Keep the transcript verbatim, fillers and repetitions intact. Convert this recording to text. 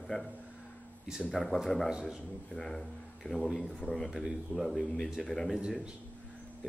I sentar quatre bases, no? Que, era, que no volien que fos una pel·lícula d'un metge per a metges.